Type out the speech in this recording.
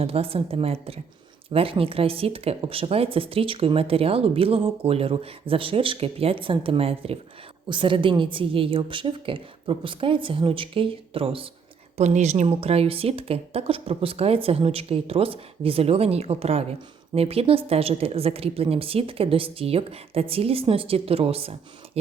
На 2 см. Верхній край сітки обшивається стрічкою матеріалу білого кольору завширшки 5 см. У середині цієї обшивки пропускається гнучкий трос. По нижньому краю сітки також пропускається гнучкий трос в ізольованій оправі. Необхідно стежити за кріпленням сітки до стійок та цілісності троса.